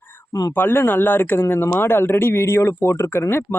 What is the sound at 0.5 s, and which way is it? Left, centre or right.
Speech, left.